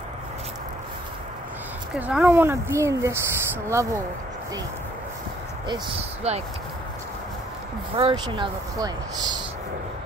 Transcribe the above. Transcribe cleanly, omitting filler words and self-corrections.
Because I don't want to be in this level thing. This, like, version of the place.